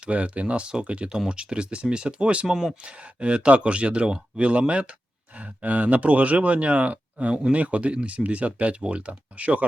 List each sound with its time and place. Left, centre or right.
0.0 s speech: right